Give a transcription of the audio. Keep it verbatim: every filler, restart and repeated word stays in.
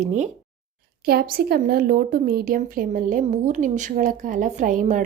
ಕ್ಯಾಪ್ಸಿಕಮ್ನ low to medium ಫ್ಲೇಮಲ್ಲೇ ಮೂರು ನಿಮಿಷಗಳ ಕಾಲ ಫ್ರೈ.